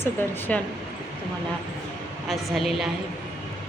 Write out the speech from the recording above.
दर्शन तुम्हाला आज झालेलं आहे.